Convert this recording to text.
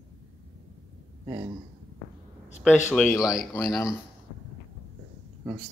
And especially like when I'm